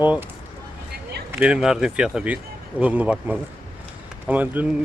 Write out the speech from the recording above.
O benim verdiğim fiyata bir ılımlı bakmadı. Ama dün